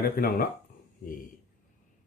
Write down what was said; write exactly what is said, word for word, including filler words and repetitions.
นะพี่น้องเนาะนี่